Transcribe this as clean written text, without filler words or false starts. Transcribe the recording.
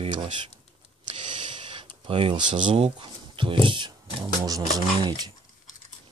Появился звук, то есть можно заменить.